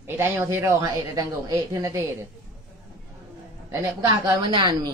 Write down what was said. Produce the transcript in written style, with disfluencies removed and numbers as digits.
Tanyoe sidroe han ék tatanggong, ék theun até teuh. Dan neuk peugah kon meunan mi.